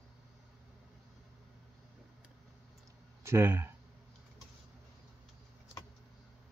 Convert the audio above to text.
T.